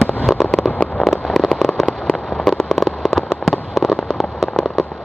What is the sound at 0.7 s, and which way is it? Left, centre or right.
Fireworks, left.